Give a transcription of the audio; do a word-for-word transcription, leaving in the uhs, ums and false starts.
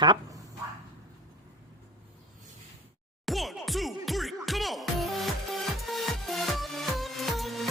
ครับ One, two, three, come on!